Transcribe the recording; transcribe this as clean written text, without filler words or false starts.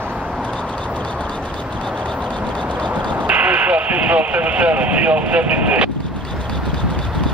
2077, TL76.